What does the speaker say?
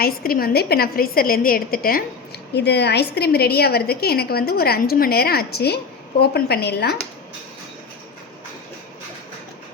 Ice cream வந்து இப்போ நான் ஃப்ரீசர்லேருந்து எடுத்துட்டேன். இது ice cream ready ஆகிறதுக்கு எனக்கு வந்து ஒரு 5 மணி நேரம் ஆச்சு. ஓப்பன் பண்ணிடலாம்.